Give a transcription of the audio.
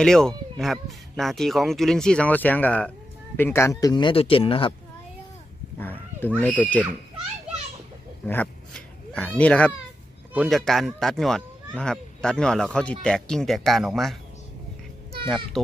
เร็วนะครับ หน้าที่ของจุลินทรีย์สังเคราะห์แสงก็เป็นการตรึงไนโตรเจนนะครับ ตรึงไนโตรเจนนะครับ นี่แหละครับ ผลจากการตัดยอดนะครับ ตัดยอดแล้วเขาสิแตกกิ่งแตกก้านออกมานะครับ